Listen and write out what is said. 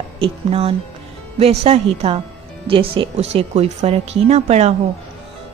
इत्मीनान वैसा ही था जैसे उसे कोई फ़र्क ही ना पड़ा हो।